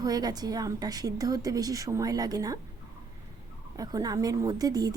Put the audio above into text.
হয়ে গেছে। আমটা সিদ্ধ হতে বেশি সময় লাগে না। এখন আমের মধ্যে দিয়ে।